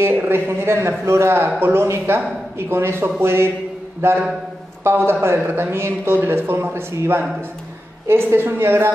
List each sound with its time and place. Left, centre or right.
0.2 s a man's voice: right
4.8 s a man's voice: right